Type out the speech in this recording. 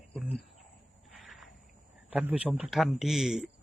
คุณ ท่านผู้ชมทุกท่านที่